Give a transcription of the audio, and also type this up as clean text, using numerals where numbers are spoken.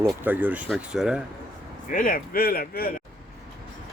Vlog'da görüşmek üzere. Böyle böyle böyle.